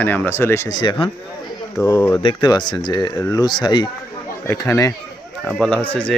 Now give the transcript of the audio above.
এখানে আমরা চলে এসেছি এখন। তো দেখতে পাচ্ছেন যে লুসাই এখানে বলা হচ্ছে যে।